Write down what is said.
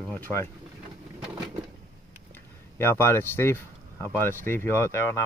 Give them a try. Yeah, how about it, Steve? How about it, Steve? You out there on that?